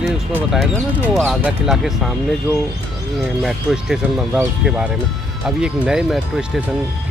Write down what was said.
उसमें बताया था ना जो आगरा किला के सामने जो मेट्रो स्टेशन बन रहा है उसके बारे में। अभी एक नए मेट्रो स्टेशन।